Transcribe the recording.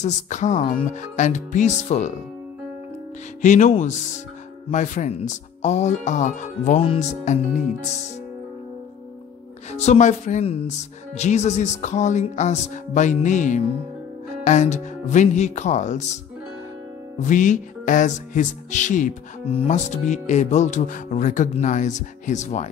Calm and peaceful. He knows, my friends, all our wants and needs. So, my friends, Jesus is calling us by name, and when He calls, we as His sheep must be able to recognize His voice.